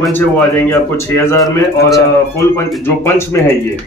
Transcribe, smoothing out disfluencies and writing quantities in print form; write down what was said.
पंच है वो आ जाएंगे आपको 6000 में। और फुल पंच जो पंच में है ये।